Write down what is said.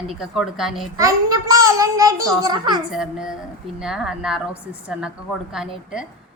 ആൻറ്റിക്കൊക്കെ കൊടുക്കാനായിട്ട്, സോഫി ടീച്ചറിന്, പിന്നെ അന്നാറോ സിസ്റ്ററിനൊക്കെ കൊടുക്കാനായിട്ട്.